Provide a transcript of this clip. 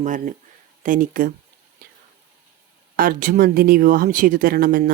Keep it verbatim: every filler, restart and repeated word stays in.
തനിക്ക് അർജുമന്ദിനെ വിവാഹം ചെയ്തു തരണമെന്ന.